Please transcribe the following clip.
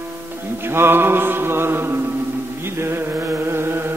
Kabuslarım bile.